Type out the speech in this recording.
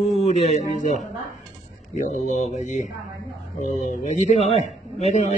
Dia ya pizza. Ya Allah, Pak Haji. Allah, Pak Haji tengok mai. Mai tengok.